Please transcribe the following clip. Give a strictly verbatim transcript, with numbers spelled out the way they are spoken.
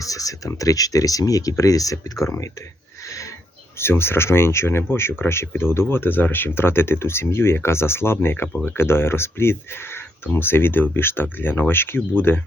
Це там три-чотири сім'ї, які прийдеться підкормити. В цьому страшного я нічого не бачу, краще підгодувати зараз, чим втратити ту сім'ю, яка заслабне, яка повикидає розплід. Тому це відео більш так для новачків буде.